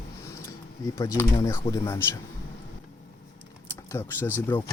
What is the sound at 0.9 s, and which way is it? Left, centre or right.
Speech, centre.